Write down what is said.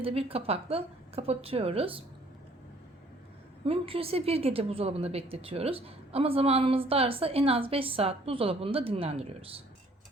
Bir kapakla kapatıyoruz. Mümkünse bir gece buzdolabında bekletiyoruz. Ama zamanımız darsa en az 5 saat buzdolabında dinlendiriyoruz.